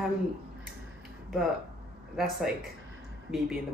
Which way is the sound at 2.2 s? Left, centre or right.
Centre.